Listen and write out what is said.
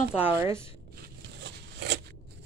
Flowers.